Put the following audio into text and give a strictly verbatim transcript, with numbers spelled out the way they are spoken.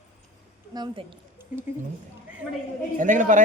നാം തന്നെ. എന്തെങ്കിലും പറയാൻ.